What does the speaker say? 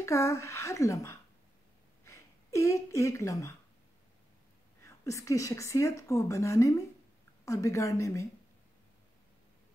का हर लम्हा, एक एक लम्हा उसकी शख्सियत को बनाने में और बिगाड़ने में।